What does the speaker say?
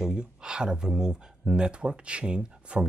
Show you how to remove network chain from